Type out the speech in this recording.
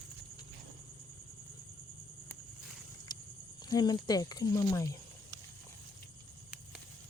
ให้มันแตกขึ้นมาใหม่